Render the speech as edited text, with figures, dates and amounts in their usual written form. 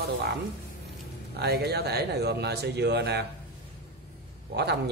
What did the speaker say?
Độ ẩm. Đây cái giá thể này gồm là xơ dừa nè, vỏ thâm.